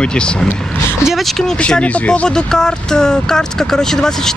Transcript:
Сами. Девочки мне писали по поводу карт, картка, короче, 24.